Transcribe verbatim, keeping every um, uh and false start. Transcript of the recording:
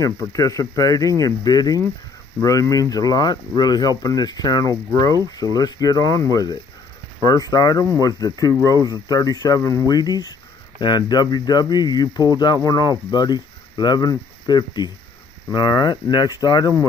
And participating and bidding really means a lot, really helping this channel grow. So let's get on with it. First item was the two rolls of thirty-seven Wheaties, and W W, you pulled that one off, buddy. eleven fifty. All right, next item